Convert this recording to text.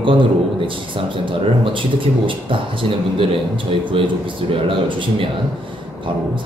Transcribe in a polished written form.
건으로 내 지식산업센터를 한번 취득해보고 싶다 하시는 분들은 저희 구해줘 오피스로 연락을 주시면 바로.